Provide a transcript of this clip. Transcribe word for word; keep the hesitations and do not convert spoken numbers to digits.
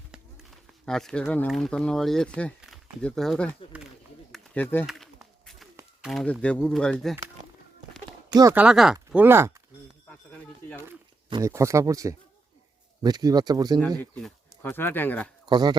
আজকে একটা নেমন্তন্ন বাড়িয়েছে, যেতে হবে খেতে আমাদের দেবুর বাড়িতে। কি হো কালাকা পড়লা? এই খসলা পড়ছে, ভেটকি বাচ্চা পড়ছে নাকি? খসড়া ট্যাংরা। খসড়া।